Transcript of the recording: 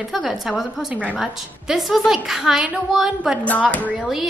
Didn't feel good, so I wasn't posting very much. This was like kind of one, but not really.